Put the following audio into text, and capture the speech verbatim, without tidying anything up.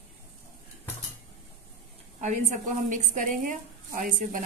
अब इन सबको हम मिक्स करेंगे और इसे बना।